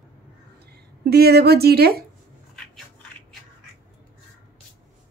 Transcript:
দিয়ে দেব জিরে।